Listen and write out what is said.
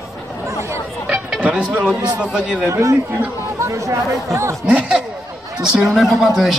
Tady jsme loni snad ani nebyli, ty. Ne, to si jenom nepamatuješ.